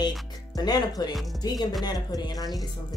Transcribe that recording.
Banana pudding, vegan banana pudding, and I needed some